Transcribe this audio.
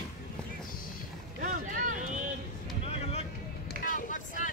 Down.